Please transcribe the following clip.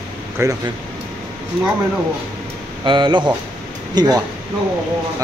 可以了，可以了。我没了我。老何，你我。老何。